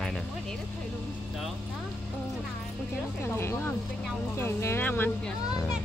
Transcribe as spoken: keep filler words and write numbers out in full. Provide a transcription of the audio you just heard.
Nè. Ôi, cho nó tràn hãng không? Nó tràn ra đó không anh? À.